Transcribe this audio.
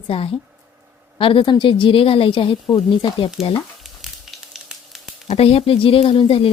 आहे. अर्धा चमचा जिरे घालायचे आहेत फोडणीसाठी आपल्याला. आता हे आपले जिरे घालून झालेले.